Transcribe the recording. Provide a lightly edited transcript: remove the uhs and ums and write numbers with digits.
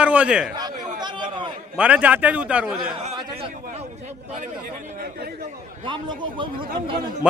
ઉતારવો છે, મારે જાતે જ ઉતારવો છે. ગામ લોકો કોઈ વિરોધ કરતા નથી.